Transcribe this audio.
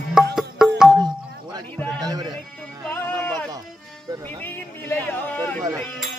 ஊராட்சி மன்ற தலைவர் விதியின் நிலையாட்டை.